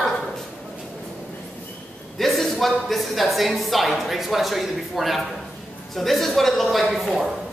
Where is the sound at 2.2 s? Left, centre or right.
Centre.